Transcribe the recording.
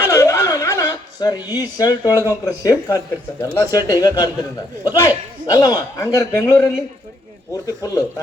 ನಾನ ನಾನ. ಸರ್, ಈ ಶರ್ಟ್ ಒಳಗ ಸೇಮ್ ಕಾಣ್ತೀರಿ ಸರ್. ಎಲ್ಲ ಶರ್ಟ್ ಹಿಂಗ ಕಾಣ್ತೀರಿ ನಾ. ಗೊತ್ತಾಯ್ ಅಲ್ಲವ. ಹಂಗಾರೆ ಬೆಂಗಳೂರಲ್ಲಿ? ಪೂರ್ತಿ ಫುಲ್.